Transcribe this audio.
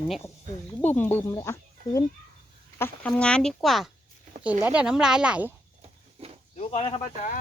เนี่ยโอ้โหบึมบึมเลยอะพื้น ไปทำงานดีกว่า เห็นแล้วเดี๋ยวน้ำลายไหล ดูก่อนนะครับอาจารย์